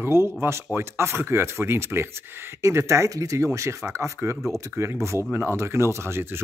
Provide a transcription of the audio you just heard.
Roel was ooit afgekeurd voor dienstplicht. In de tijd lieten jongens zich vaak afkeuren door op de keuring bijvoorbeeld met een andere knul te gaan zitten.